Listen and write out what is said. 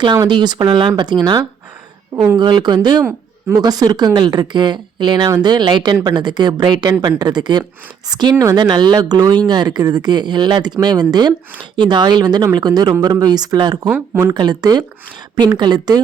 வந்து யூஸ் பண்ணலான்னு பார்த்தீங்கன்னா, உங்களுக்கு வந்து முக சுருக்கங்கள் இருக்குது, இல்லைன்னா வந்து லைட்டன் பண்ணதுக்கு, பிரைட்டன் பண்ணுறதுக்கு, ஸ்கின் வந்து நல்லா க்ளோயிங்காக இருக்கிறதுக்கு எல்லாத்துக்குமே வந்து இந்த ஆயில் வந்து நம்மளுக்கு வந்து ரொம்ப ரொம்ப யூஸ்ஃபுல்லாக இருக்கும். முன் கழுத்து, பின் கழுத்து,